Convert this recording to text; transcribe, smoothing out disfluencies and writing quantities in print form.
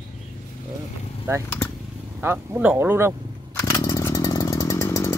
Đây. Đó, muốn nổ luôn không?